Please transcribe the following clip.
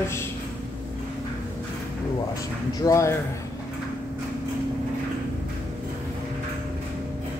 Your washer and dryer.